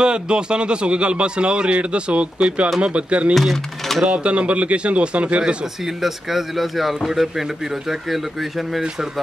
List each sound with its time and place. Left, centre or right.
0.0 s a man's voice: right
3.3 s speech: centre
4.0 s speech: right
5.9 s speech: centre